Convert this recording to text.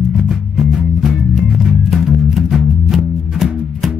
(no speech)